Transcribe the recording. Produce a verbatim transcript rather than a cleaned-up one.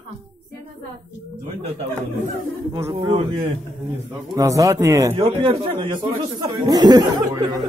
Dzwoń do Taurunu. Może plunąć. Nie, nie. Nazad nie. Ja pierdzielę, ja tu zostaję.